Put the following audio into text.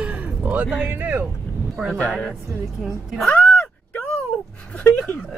Well, I thought you knew. We're in line at Smoothie King. Do you not Go! Please!